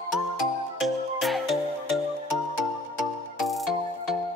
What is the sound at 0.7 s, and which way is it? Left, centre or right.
Music, centre.